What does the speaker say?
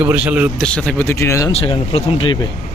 বরিশালের উদ্দেশ্যে থাকবে দুটি নৌযান। সেখানে প্রথম ট্রিপে।